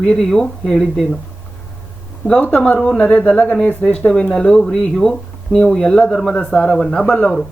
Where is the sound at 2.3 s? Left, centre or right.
Left.